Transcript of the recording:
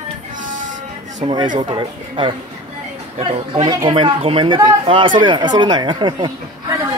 その映像とか、あ、ごめんごめんごめんねって。あ、それや、それなんや。